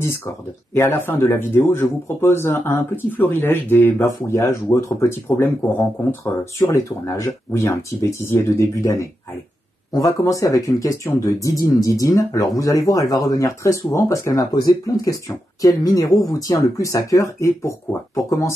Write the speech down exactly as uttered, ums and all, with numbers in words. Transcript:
Discord. Et à la fin de la vidéo, je vous propose un petit florilège des bafouillages ou autres petits problèmes qu'on rencontre sur les tournages. Oui, un petit bêtisier de début d'année. Allez. On va commencer avec une question de Didine Didine. Alors vous allez voir, elle va revenir très souvent parce qu'elle m'a posé plein de questions. Quel minéraux vous tient le plus à cœur et pourquoi? Pour commencer,